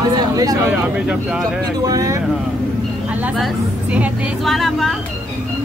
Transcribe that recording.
हमेशा हमेशा प्यार है। हाँ। अल्लाह सेहत दे। रिजवान आपा।